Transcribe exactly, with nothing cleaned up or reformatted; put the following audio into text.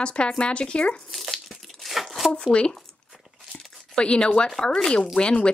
Pack magic here. Hopefully. But you know what? Already a win with